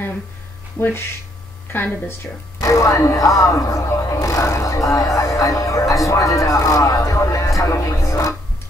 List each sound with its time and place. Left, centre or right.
0.7 s speech: left
2.6 s speech: left